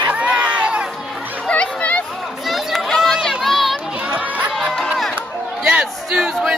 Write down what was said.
Christmas! Susan, I wasn't wrong! Yes, Suze wins.